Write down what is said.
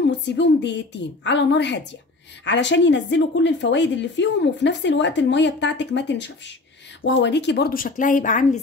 وتسيبيهم دقيقتين على نار هادية علشان ينزلوا كل الفوائد اللي فيهم، وفي نفس الوقت المية بتاعتك ما تنشفش. وهوريكي برضو شكلها يبقى عامل.